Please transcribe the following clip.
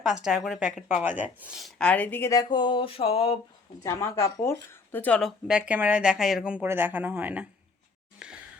5 টাকা করে প্যাকেট পাওয়া যায়। আর এদিকে দেখো সব জামা কাপড়। তো চলো ব্যাক ক্যামেরায় দেখাই, এরকম করে দেখানো হয় না।